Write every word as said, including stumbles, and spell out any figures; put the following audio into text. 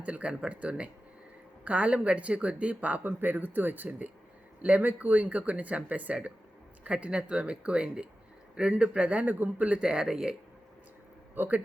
కనపడుతున్నాయి. కాలం గడిచే కొద్దీ పాపం పెరుగుతూ వచ్చింది. లెమెకు ఇంకా కొన్ని చంపేశాడు. కఠినత్వం ఎక్కువైంది. రెండు ప్రధాన గుంపులు తయారయ్యాయి. ఒకటి.